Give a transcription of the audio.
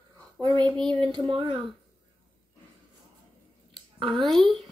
Or maybe even tomorrow. I